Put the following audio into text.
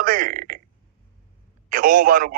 యెహోవాను.